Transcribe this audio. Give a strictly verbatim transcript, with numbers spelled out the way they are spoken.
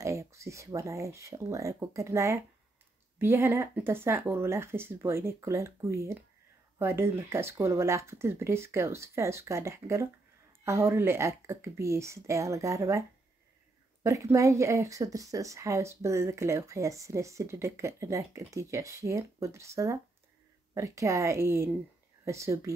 ayaa kusii shubanaya insha Allah, ayaa ku karinaya. Biyahana intaasaa walwalaaqaysid waa inay kuleel ku yihiin. Waa dhow markaa isku walwalaaqatid bariiska uu si fiican iskaa dhex galo, horele aad ka biyeysid ayaa lagaa rabaa. Marka maaji ayaa kasoo darsada asxaab, cusbada kale u qiyaasanaysa dhadhanka dhanaanka intii jeceshihiin ku darsada. Marka waa soo.